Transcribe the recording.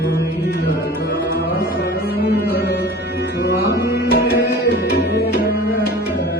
سوامی۔